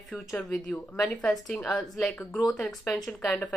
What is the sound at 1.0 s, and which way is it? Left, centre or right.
A woman's voice, centre.